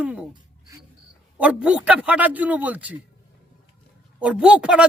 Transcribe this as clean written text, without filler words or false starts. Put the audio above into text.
ওর বুকটা ফাটার জন্য বলছি, ওর বুক ফাটার।